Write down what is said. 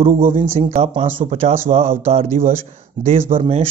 गुरु गोविंद सिंह का 550वां अवतार दिवस देश भर में।